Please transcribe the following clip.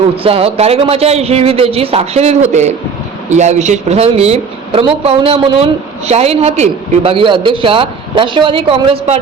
उत्साह कार्यक्रमाच्या यशस्वीतेची साक्ष देत होते. या विशेष प्रसंगी प्रमुख पाहुण्या म्हणून शाहीन हकीम, विभागीय अध्यक्षा, राष्ट्रवादी काँग्रेस पार्टी.